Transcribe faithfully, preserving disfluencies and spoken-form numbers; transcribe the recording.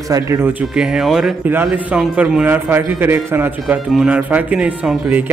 Excited हो चुके हैं। और फिलहाल इस सॉन्ग पर मुन्नार फारूकी का रिएक्शन आ चुका है, तो मुन्नार फारूकी ने इस सॉन्ग के लिए क्या।